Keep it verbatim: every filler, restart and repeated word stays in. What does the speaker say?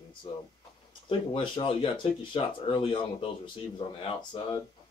So I think for West Charlotte, you got to take your shots early on with those receivers on the outside.